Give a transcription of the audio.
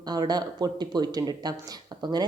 അവിടെ പൊട്ടിപ്പോയിട്ടുണ്ട് കേട്ടോ. അപ്പോൾ ഇങ്ങനെ.